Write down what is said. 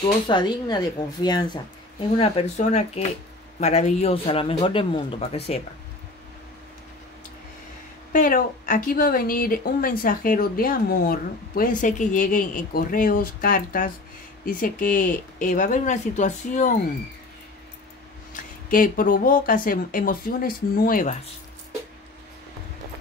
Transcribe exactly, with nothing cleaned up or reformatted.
Digna de confianza. Es una persona que maravillosa, la mejor del mundo, para que sepa. Pero aquí va a venir un mensajero de amor. Puede ser que lleguen en correos, cartas. Dice que eh, va a haber una situación que provoca emociones nuevas.